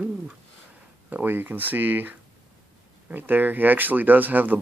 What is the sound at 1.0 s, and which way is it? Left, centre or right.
Speech, right.